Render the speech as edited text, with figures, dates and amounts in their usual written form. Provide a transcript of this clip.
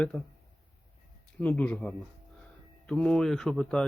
Ну, дуже гарно. Тому, якщо питають.